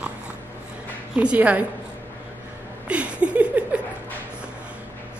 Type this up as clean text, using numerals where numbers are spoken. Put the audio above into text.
Can you say hi?